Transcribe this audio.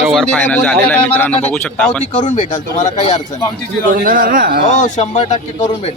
व्यवहार फायनल झालेला आहे मित्रांनो, बघू शकता आपण. पावती करून भेटाल तुम्हाला, काही अडचण नाही. करून देणार ना? हो, 100% करून भेटेल.